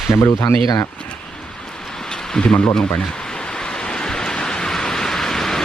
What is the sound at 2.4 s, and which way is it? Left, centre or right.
Speech, left.